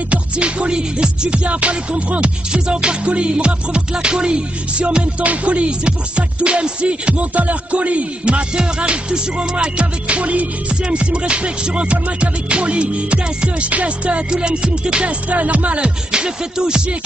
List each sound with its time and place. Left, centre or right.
0.1 s music: right
15.2 s music: right
16.1 s music: right